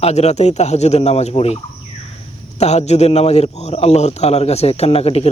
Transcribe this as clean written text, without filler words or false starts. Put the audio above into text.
আজ রাতেই তাহাজ্জুদের নামাজ পড়ি। তাহাজ্জুদের নামাজের পর আল্লাহর তাআলার কাছে কান্নাকাটি করে।